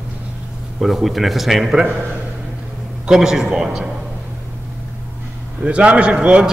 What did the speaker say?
Quello a cui tenete sempre. Come si svolge? L'esame si svolge.